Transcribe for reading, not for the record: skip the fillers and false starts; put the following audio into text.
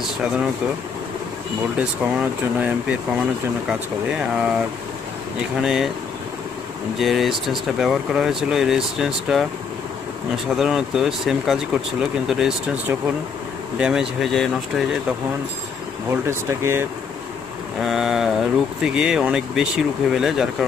সাধারণত ভোল্টেজ কমানোর জন্য, অ্যাম্পিয়ার কমানোর জন্য কাজ করে। আর এখানে যে রেজিস্ট্যান্সটা ব্যবহার করা হয়েছিল, এই রেজিস্ট্যান্সটা সাধারণত সেম কাজই করছিল, কিন্তু রেজিস্ট্যান্স যখন ড্যামেজ হয়ে যায়, নষ্ট হয়ে যায়, তখন ভোল্টেজটাকে রুখতে গিয়ে অনেক বেশি রুখে ফেলে, যার কারণে।